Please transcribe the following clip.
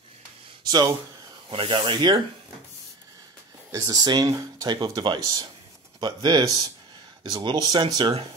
So what I got right here is the same type of device, but this is a little sensor.